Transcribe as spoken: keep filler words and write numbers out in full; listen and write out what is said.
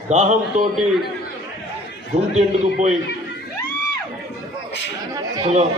దాహంతో గొంతు ఎండుకుపోయి అసలు.